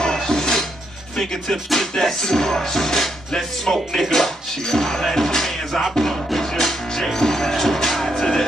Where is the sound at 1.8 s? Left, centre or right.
Centre.